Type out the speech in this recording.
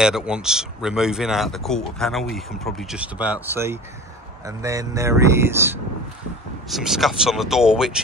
That wants removing out the quarter panel, you can probably just about see. And then there is some scuffs on the door, which